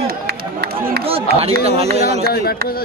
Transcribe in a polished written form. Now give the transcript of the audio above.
সুন্দর। ভালো।